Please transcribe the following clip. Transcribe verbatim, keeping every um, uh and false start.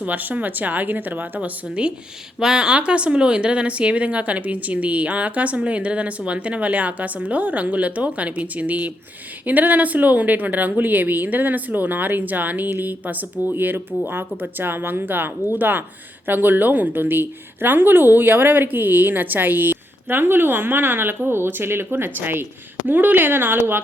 వర్షం వచ్చి ఆగిన తర్వాత వస్తుంది. ఆకాశంలో ఇంద్రధనస్సు ఏ విధంగా కనిపించింది? ఆకాశంలో ఇంద్రధనస్సు వంతెన వలె ఆకాశంలో రంగులతో కనిపించింది. ఇంద్రధనస్సులో ఉండేటువంటి రంగులు ఏవి? ఇంద్రధనస్సులో నారింజ, నీలి, పసుపు, ఎరుపు, ఆకుపచ్చ, వంగ, ఊదా రంగుల్లో ఉంటుంది. రంగులు ఎవరెవరికి నచ్చాయి? రంగులు అమ్మా నాన్నలకు, చెల్లెలకు నచ్చాయి. మూడు లేదా నాలుగు.